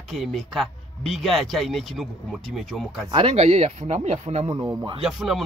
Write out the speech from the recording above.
Emeka Big Eye akyalina ekinugu ku mutima eky'omukazi. Ate nga ye yafunamu n'omwana. Yafunamu.